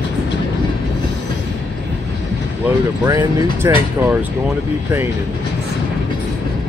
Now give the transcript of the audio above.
Load of brand new tank cars going to be painted.